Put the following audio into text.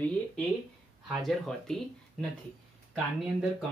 જોઈએ એ હાજર હોતી નથી. કાનની અંદર.